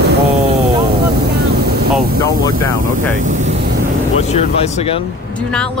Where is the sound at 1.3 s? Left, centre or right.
Right.